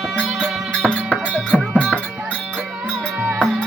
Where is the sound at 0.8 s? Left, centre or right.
Centre.